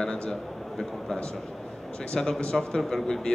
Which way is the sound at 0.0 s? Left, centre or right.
Centre.